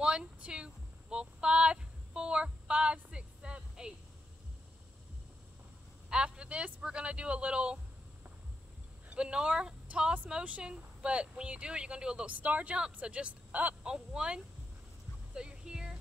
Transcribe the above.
1, 2, well, 5, 4, 5, 6, 7, 8. After this, we're gonna do a little Bnar toss motion, but when you do it, you're gonna do a little star jump. So just up on one. So you're here.